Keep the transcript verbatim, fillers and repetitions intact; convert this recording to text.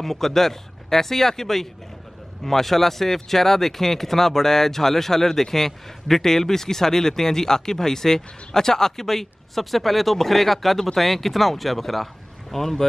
मुकद्दर ऐसे ही आकिब भाई, माशाल्लाह से चेहरा देखें कितना बड़ा है, झालर शालर देखें, डिटेल भी इसकी सारी लेते हैं जी आकिब भाई से। अच्छा आकिब भाई, सबसे पहले तो बकरे का कद बताएं, कितना ऊंचा है बकरा? और।